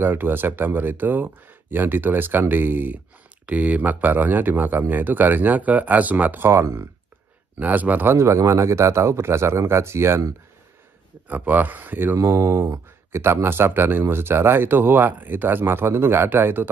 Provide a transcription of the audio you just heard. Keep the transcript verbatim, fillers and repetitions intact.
Dua September itu yang dituliskan di di makbarohnya, di makamnya itu garisnya ke Azmat Khan. Nah, Azmat Khan sebagaimana kita tahu berdasarkan kajian apa ilmu kitab nasab dan ilmu sejarah itu huwa, itu Azmat Khan itu nggak ada, itu.